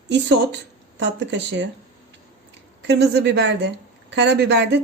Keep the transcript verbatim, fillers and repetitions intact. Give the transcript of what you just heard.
Isot tatlı kaşığı, kırmızı biber de, karabiber de.